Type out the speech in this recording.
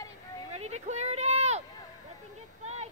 Be ready to clear it out. Nothing gets by.